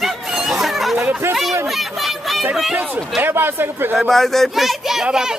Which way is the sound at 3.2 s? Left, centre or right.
Right.